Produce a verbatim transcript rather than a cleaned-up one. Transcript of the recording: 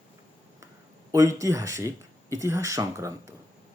ঐতিহাসিক, ইতিহাস সংক্রান্ত।